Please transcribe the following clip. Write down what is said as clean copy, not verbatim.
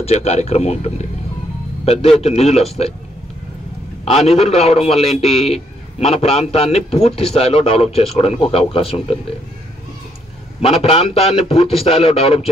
వచ్చే కార్యక్రమం ఉంటుంది. పెద్ద ఎత్తున నిధులు వస్తాయి. ఆ నిధులు రావడం వల్ల ఏంటి, మన ప్రాంతాన్ని పూర్తి స్థాయిలో డెవలప్ చేసుకోవడానికి ఒక అవకాశం ఉంటుంది. మన ప్రాంతాన్ని పూర్తి స్థాయిలో డెవలప్.